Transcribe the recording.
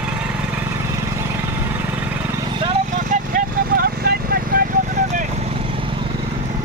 चलो मकई खेत में बहुत टाइम लगता है जोतने में।